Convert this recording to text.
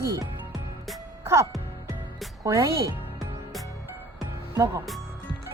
컵. 고양이. 먹어.